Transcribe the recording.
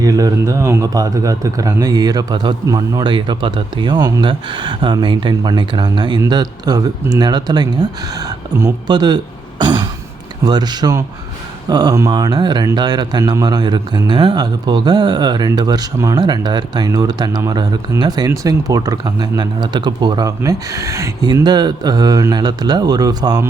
இருந்து அவங்க பாதுகாத்துக்கிறாங்க. ஈரப்பதம், மண்ணோட ஈரப்பதத்தையும் அவங்க மெயின்டைன் பண்ணிக்கிறாங்க. இந்த நிலத்துலங்க 30 வருஷம் மான 2000 தென்னை மரம் இருக்குங்க. அது போக 2 வருஷமான 2500 தென்னை மரம் இருக்குங்க. ஃபென்சிங் போட்டிருக்காங்க இந்த நிலத்துக்கு பூராவுமே. இந்த நிலத்துல ஒரு ஃபார்ம்.